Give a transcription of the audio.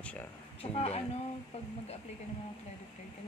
Siya. Tsaka Tulong. ano, pag mag-apply ka ng mga credit card,